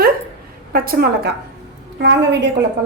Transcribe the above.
பச்சை மிளகா. வாங்க வீடியோக்குள்ளே போகலாம்.